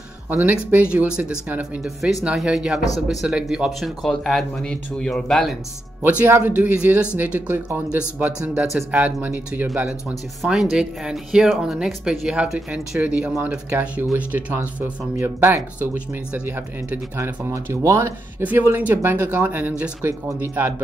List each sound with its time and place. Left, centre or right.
0.3 s speech: right
0.9 s speech: centre
4.0 s speech: centre
6.0 s speech: right
7.3 s speech: right
9.0 s speech: right
10.4 s speech: centre
13.0 s speech: centre
15.1 s speech: right
18.4 s speech: right